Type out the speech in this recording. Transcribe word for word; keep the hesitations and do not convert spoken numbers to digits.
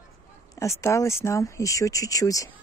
Осталось нам еще чуть-чуть.